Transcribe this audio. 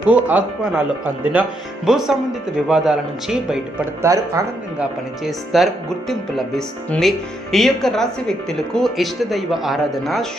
ఆహ్వానాలు అందిన భూ సంబంధిత వివాదాల నుంచి బయటపడతారు. ఆనందంగా పనిచేస్తారు. గుర్తింపు లభిస్తుంది. ఈ యొక్క రాశి వ్యక్తులకు ఇష్టదైవ ఆరాధన.